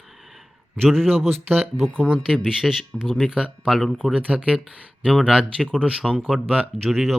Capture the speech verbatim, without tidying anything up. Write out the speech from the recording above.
জরুরি অবস্থায় মুখ্যমন্ত্রী বিশেষ ভূমিকা পালন করে থাকেন। যেমন রাজ্যে কোনো সংকট বা জরুরি।